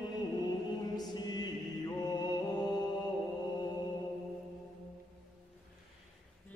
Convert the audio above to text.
Sion.